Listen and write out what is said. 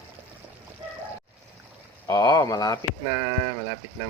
Oo, malapit na. Malapit na.